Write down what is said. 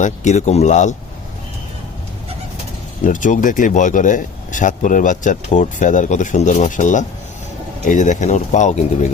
কীরকম লাল, ওর চোখ দেখলেই ভয় করে। 7 পরের বাচ্চার ঠোঁট ফেদার কত সুন্দর মাশাআল্লাহ। এই যে দেখেন ওর পাও কিন্তু বেগুন।